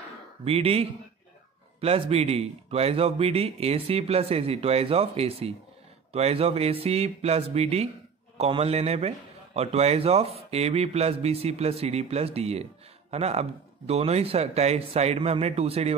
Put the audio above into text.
BD plus BD twice of BD, AC plus AC twice of AC, twice of AC plus BD common लेने पे, और twice of AB plus BC plus CD plus DA, है ना। अब दोनों ही side में हमने 2 से।